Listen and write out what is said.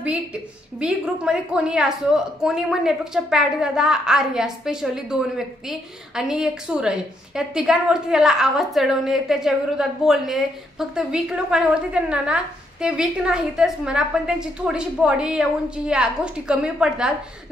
बी ग्रुपमध्ये कोणी असो, कोणी म्हणण्यापेक्षा पॅडी दादा, आर्या स्पेशली दोन व्यक्ती आणि एक सूरज, या तिघांवरती त्याला आवाज चढवणे, त्याच्या विरोधात बोलणे, फक्त वीक लोकांवरती त्यांना ना, ते वीक नाहीतच म्हणा, पण त्यांची थोडीशी बॉडी या उंची या गोष्टी कमी पडतात.